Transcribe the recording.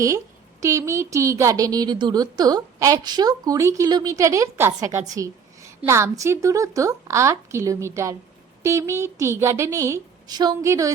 Tammy টি গার্ডেনের দূরত্ব 120 কিলোমিটারের কাছাকাছি। নামচির দূরত্ব 8 কিলোমিটার। টেমি টি গার্ডেনের সঙ্গে রয়েছে।